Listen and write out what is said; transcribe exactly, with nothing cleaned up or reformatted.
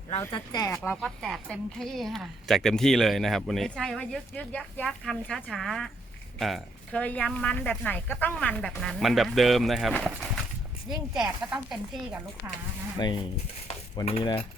เราจะแจกเราก็แจกเต็มที่ค่ะ แจกเต็มที่เลยนะครับ วันนี้ ไม่ใช่ว่ายึกยึกยักยักทำช้าช้า อ่า ๆเคยยำมันแบบไหนก็ต้องมันแบบนั้น มันแบบเดิมนะครับ ยิ่งแจกก็ต้องเต็มที่กับลูกค้านะคะ ในวันนี้นะ